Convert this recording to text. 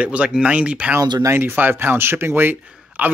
It was like 90 pounds or 95 pounds shipping weight.